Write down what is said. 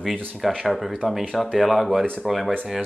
Vídeo se encaixar perfeitamente na tela, agora esse problema vai ser